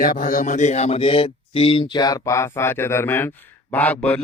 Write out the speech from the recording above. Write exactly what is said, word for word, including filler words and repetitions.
या भागामध्ये ह्यामध्ये तीन, चार, पाच, सहाच्या दरम्यान भाग बदल.